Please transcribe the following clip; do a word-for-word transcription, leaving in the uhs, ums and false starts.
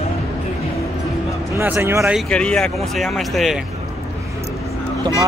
Una señora ahí quería, ¿cómo se llama este? Tomar.